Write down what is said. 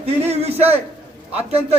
तिन्ही विषय अत्यंत.